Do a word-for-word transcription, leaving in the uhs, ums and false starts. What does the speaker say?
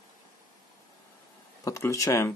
Подключаем.